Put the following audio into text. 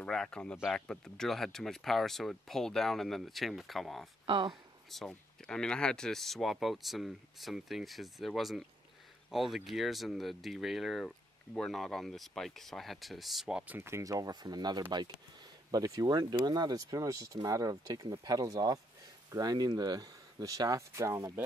Rack on the back, but the drill had too much power, so it pulled down and then the chain would come off. Oh. So, I mean, I had to swap out some things because there wasn't, all the gears and the derailleur were not on this bike, so I had to swap some things over from another bike. But if you weren't doing that, it's pretty much just a matter of taking the pedals off, grinding the shaft down a bit.